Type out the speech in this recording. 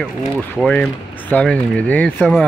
U svojim stambenim jedinicama.